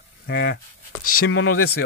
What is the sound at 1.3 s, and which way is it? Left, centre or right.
Speech, left.